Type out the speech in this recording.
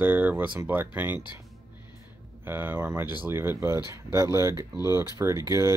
There with some black paint, or I might just leave it, but that leg looks pretty good.